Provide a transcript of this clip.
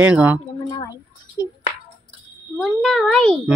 ମୁନ୍ନା ଭାଇ। ମୁନ୍ନା ଭାଇ।